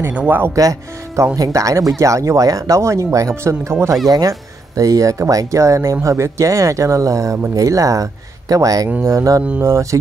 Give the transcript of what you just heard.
Này nó quá ok. Còn hiện tại nó bị chờ như vậy á, đối với những bạn học sinh không có thời gian á thì các bạn chơi anh em hơi bị ức chế ha, cho nên là mình nghĩ là các bạn nên sử.